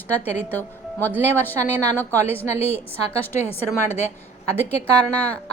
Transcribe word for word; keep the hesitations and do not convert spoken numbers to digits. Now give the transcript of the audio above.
ತೆರೀತು. ಮೊದಲನೇ ವರ್ಷವೇ ನಾನು ಕಾಲೇಜ್ನಲ್ಲಿ ಸಾಕಷ್ಟು ಹೆಸರು ಮಾಡಿದೆ. ಅದಕ್ಕೆ ಕಾರಣ.